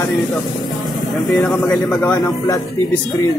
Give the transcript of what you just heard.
Nito. Yung pinakamagaling magawa ng flat TV screen.